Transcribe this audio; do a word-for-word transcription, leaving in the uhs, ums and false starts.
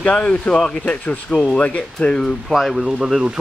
Go to architectural school, they get to play with all the little